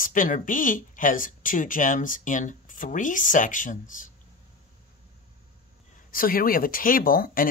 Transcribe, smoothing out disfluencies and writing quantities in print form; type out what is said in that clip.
Spinner B has 2 gems in 3 sections. So here we have a table, and